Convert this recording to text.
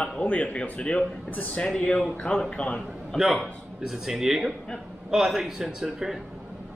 Not only a Pickups video, it's a San Diego Comic-Con. No. Is it San Diego? Yeah. Oh, I thought you said San Fran.